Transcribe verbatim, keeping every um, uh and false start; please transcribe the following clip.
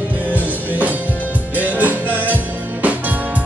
Miss me in the night.